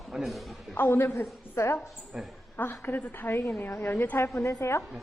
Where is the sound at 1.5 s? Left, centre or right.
Left.